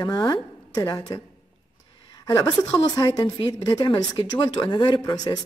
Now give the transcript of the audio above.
كمان 3. هلا بس تخلص هاي التنفيذ بدها تعمل schedule to another process.